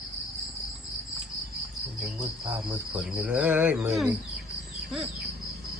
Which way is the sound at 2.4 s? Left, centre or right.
Centre.